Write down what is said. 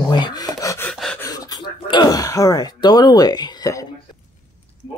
Away. Alright, throw it away.